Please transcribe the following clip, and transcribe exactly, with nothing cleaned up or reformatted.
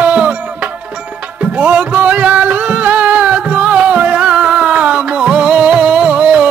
ও গো আল্লাহ দয়াময়।